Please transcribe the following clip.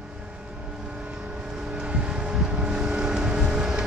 (no speech)